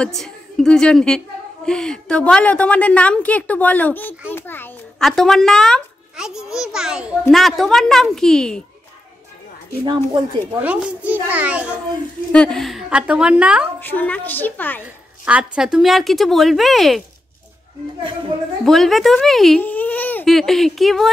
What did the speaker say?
দুজনে। তো বলো তোমাদের নাম কি একটু বলো। আর তোমার নাম? না, তোমার নাম কি? কি নাম বলছে বলো। আর তোমার নাম? সোনাক্ষী পাল। আচ্ছা, তুমি আর কিছু বলবে? বলবে তুমি? কি?